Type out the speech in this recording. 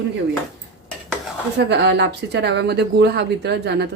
घेऊया. जसं लापसीच्या रव्यामध्ये गूळ हा वितळत जाणार.